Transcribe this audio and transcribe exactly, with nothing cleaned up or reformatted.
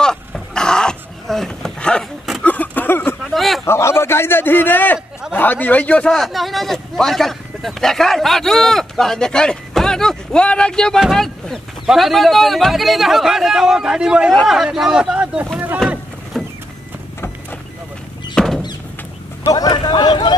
હવા બગાઈ નથી ને. હા, બીવાઈ ગયો છે. બહાર કાઢ, દેખાડ. હાટુ. બહાર નીકળ. હાટુ, વાર રાખજો પાછા. પકડી લો, પકડી દો. ગાડીમાં.